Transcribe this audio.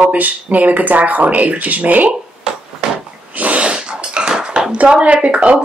Is, neem ik het daar gewoon eventjes mee. Dan heb ik ook